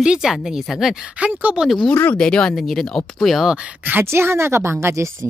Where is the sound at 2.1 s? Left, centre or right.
Centre.